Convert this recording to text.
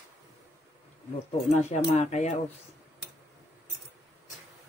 Luto na siya mga kayaos.